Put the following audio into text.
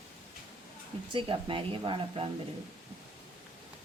Mixie cup மாதிரியே வாழைப்பழம் வருது.